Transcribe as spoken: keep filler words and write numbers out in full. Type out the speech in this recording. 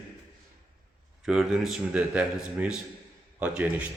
Gördüyünüz kimi də dəhlizimiz genişdir.